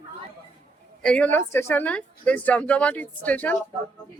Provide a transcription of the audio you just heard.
এই হলো স্টেশনে, বেশ জমজমাটি স্টেশন।